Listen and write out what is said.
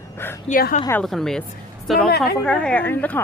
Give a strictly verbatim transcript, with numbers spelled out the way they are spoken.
Yeah, her hair looking a mess. So don't come for her hair in the comments.